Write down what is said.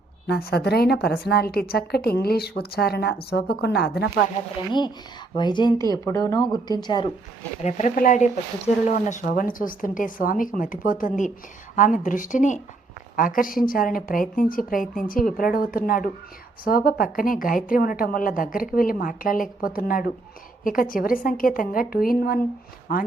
నా సదురైన పర్సనాలిటీ, చక్కటి ఇంగ్లీష్ ఉచ్చారణ శోభకున్న అదనపు అర్హతలని వైజయంతి ఎప్పుడోనో గుర్తించారు. రెపరెపలాడే పట్టుచీరలో ఉన్న శోభను చూస్తుంటే స్వామికి మతిపోతుంది. ఆమె దృష్టిని ఆకర్షించాలని ప్రయత్నించి ప్రయత్నించి విఫలుడవుతున్నాడు. శోభ పక్కనే గాయత్రి ఉండటం వల్ల దగ్గరికి వెళ్ళి మాట్లాడలేకపోతున్నాడు. ఇక చివరి సంకేతంగా 2 in 1 on.